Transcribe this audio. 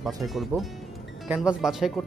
বাছাই করব। ক্যানভাস বাছাই করতে।